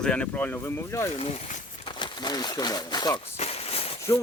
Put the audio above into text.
Я неправильно вимовляю, ну маємо що маємо. Так, що